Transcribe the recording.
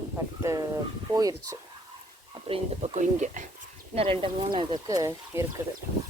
10 போயிருச்சு. அப்புறம் இந்த பக்கம் இங்கே இன்னும் 2-3 இதுக்கு இருக்குது.